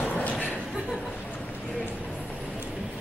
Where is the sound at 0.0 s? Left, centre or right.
Left.